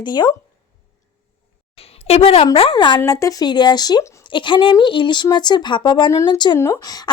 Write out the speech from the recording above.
দিও। এবার আমরা রান্নাতে ফিরে আসি। এখানে আমি ইলিশ মাছের ভাপা বানানোর জন্য।